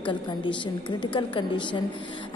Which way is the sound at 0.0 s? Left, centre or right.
Left.